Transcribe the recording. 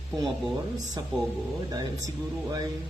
Pumabor sa Pogo dahil siguro ay